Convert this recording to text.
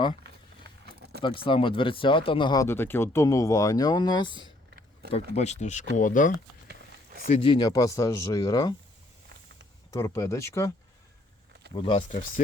Так само дверцята, нагадую, таке от тонування у нас. Так, бачите, Шкода. Сидіння пасажира. Торпедочка. Будь ласка, всі.